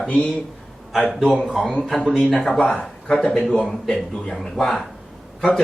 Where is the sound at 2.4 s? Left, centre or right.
Centre.